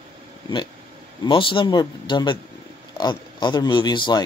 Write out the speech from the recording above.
Most of them were done by other movies like